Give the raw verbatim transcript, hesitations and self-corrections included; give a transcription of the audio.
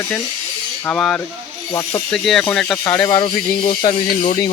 পাচ্ছেন, আমার ওয়ার্কশপ থেকে এখন একটা সাড়ে বারো feet ring roaster machine loading.